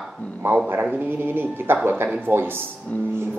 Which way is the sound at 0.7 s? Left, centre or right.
Right.